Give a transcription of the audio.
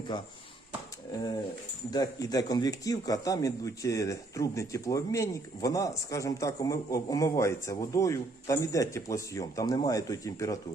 Де йде конвективка, там ідуть трубний теплообмінник, вона, скажімо так, омивається водою, там іде теплосъём, там немає тої температури.